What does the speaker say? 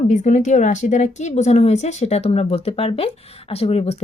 বীজগণিতীয় রাশি দ্বারা কি বোঝানো হয়েছে সেটা তোমরা বলতে পারবে। আশা করি বুঝতে।